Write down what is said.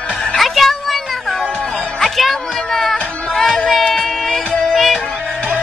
I don't wanna. I don't wanna.